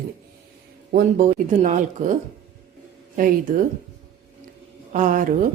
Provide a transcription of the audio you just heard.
ಒಂದು ಬೌಲ್ ಇದು 4, 5, 6.